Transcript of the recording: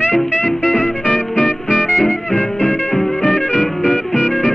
(no speech)